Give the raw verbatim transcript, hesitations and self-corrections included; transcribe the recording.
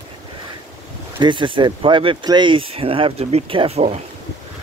This is a private place and I have to be careful.